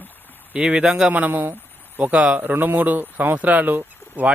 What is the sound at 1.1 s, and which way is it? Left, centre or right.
Speech, right.